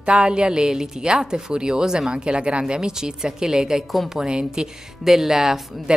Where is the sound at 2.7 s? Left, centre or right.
Centre.